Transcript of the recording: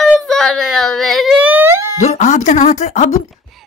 Soruyor beni. Dur, aa bir tane anahtar. Aa, bu.